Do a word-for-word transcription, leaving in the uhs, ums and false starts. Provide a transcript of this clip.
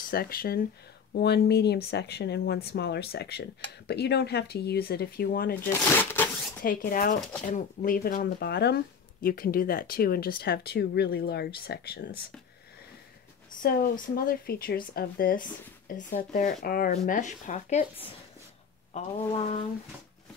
Section, one medium section, and one smaller section. But you don't have to use it. If you want to just take it out and leave it on the bottom, you can do that too and just have two really large sections. So some other features of this is that there are mesh pockets all along.